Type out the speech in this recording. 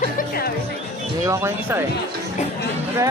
Iniwan ko yung isa eh.